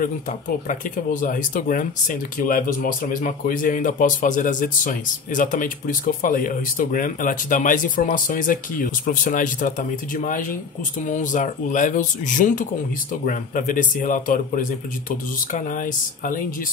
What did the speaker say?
Perguntar, pô, pra que que eu vou usar histogram, sendo que o Levels mostra a mesma coisa e eu ainda posso fazer as edições? Exatamente por isso que eu falei, a histogram, ela te dá mais informações aqui. Os profissionais de tratamento de imagem costumam usar o Levels junto com o histogram para ver esse relatório, por exemplo, de todos os canais. Além disso,